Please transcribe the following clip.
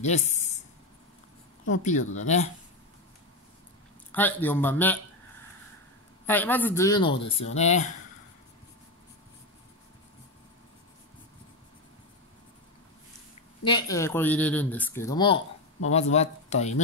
です。このピリオドだね。はい、4番目。はい、まず Do you know ですよね。で、これ入れるんですけれども、まず What time。